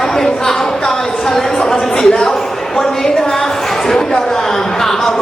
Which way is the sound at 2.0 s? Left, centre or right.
Left.